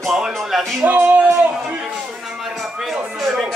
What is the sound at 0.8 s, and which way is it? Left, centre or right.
Music, right.